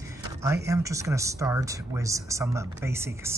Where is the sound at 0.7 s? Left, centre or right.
Centre.